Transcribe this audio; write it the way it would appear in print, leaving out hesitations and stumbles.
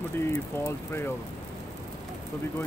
Yosemite Fall Trail. So we're going.